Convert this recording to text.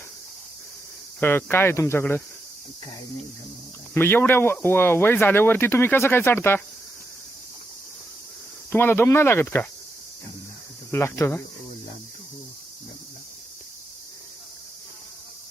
काय आहे तुमच्याकडं? काय नाही जमलं. मग एवढ्या वय झाल्यावरती तुम्ही कसं काय चढता? तुम्हाला दम नाही लागत का? लागतं ना? लागतो.